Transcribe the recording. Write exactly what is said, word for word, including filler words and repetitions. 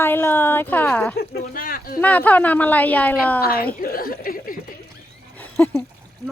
ายเลยค่ะ ดูหน้า หน้าเท่าน้ำอะไรยายเลย